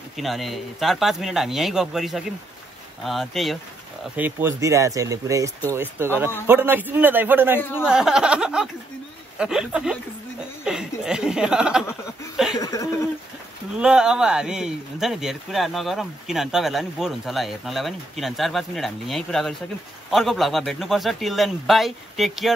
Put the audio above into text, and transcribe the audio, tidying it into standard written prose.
किनभने 4-5 मिनट हामी यहीँ गफ गरिसक्यौँ। त्यही हो, फेरि पोज दिइरहेको छ यसले पुरै यस्तो यस्तो गरेर। फोटो नखिच्नु न दाइ, फोटो नखिच्नु न। ल अब हामी हुन्छ नि धेरै कुरा नगरौँ, किनभने तपाईँहरूलाई पनि बोर हुन्छ होला हेर्नलाई पनि, किनभने 4-5 मिनट हामीले यहीँ कुरा गरिसक्यौँ। अर्को भ्लगमा भेट्नुपर्छ। Till then bye, take care.